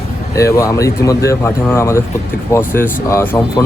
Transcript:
এবং আমরা ইতিমধ্যে পাঠানোর আমাদের প্রত্যেক প্রসেস সম্পন্ন।